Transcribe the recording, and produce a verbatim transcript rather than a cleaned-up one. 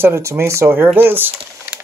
Sent it to me, so here it is.